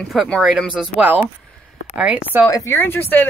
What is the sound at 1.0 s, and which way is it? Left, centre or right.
Speech, right.